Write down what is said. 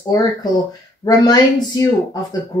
Oracle reminds you of the